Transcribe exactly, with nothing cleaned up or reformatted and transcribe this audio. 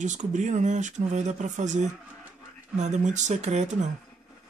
Descobriram, né? Acho que não vai dar pra fazer nada muito secreto, não.